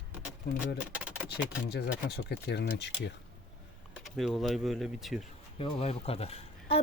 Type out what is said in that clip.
Bunu böyle çekince zaten soket yerinden çıkıyor. Ve olay böyle bitiyor. Ve olay bu kadar.